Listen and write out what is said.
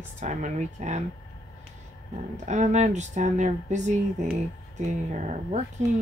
FaceTime when we can. And I understand they're busy. They are working.